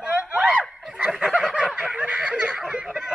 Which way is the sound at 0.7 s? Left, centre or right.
Centre.